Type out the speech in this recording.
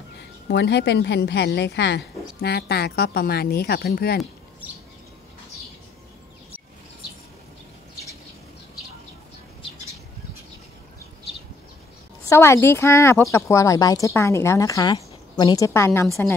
ม้วนให้เป็นแผ่นๆเลยค่ะ หน้าตาก็ประมาณนี้ค่ะเพื่อนๆ สวัสดีค่ะ พบกับครัวอร่อยบายเจ๊ปานอีกแล้วนะคะ วันนี้เจ๊ปานนำเสน